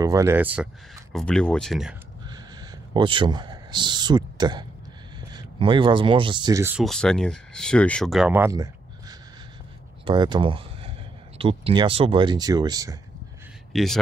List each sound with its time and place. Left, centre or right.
0.0 s speech: centre
2.2 s a sound: centre
5.3 s speech: centre
10.0 s speech: centre
13.7 s speech: centre